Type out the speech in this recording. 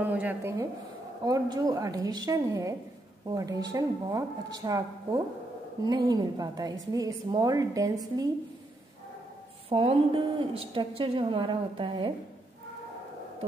हो जाते हैं और जो एडहेशन है वो एडहेशन बहुत अच्छा आपको नहीं मिल पाता है। इसलिए small densely formed structure जो हमारा होता है तो।